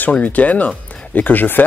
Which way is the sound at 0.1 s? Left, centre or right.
Left.